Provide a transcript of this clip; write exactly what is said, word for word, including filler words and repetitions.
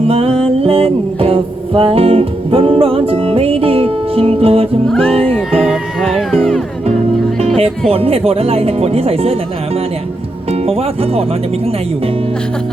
มาเล่นกับไฟ ร้อนร้อนๆจะไม่ดี ฉันกลัวจะไม่ปลอดภัย เหตุผลเหตุผลอะไรเหตุผลที่ใส่เสื้อหนาๆมาเนี่ย เพราะว่าถ้าถอดมันจะมีข้างในอยู่ไง